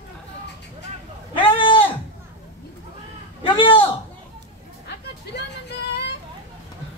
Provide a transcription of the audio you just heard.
회장님! 여기요! 아까 드렸는데.